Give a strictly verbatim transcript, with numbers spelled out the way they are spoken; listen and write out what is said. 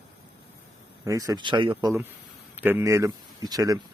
Neyse bir çay yapalım. Demleyelim, içelim.